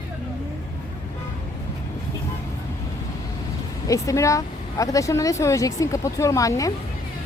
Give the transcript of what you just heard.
Eslemira, arkadaşlarına ne söyleyeceksin? Kapatıyorum annem.